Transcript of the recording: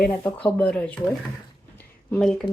એને તો ખબર જ હોય મિલ્ક.